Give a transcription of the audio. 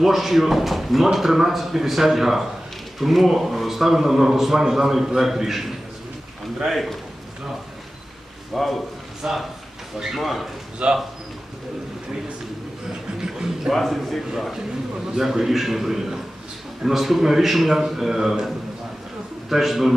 Площею 01350 га. Тому ставимо на голосування даний проект рішення. Андрейко. За. Валух. За. Лашман. За. 27 за. Дякую, рішення прийнято. Наступне рішення теж до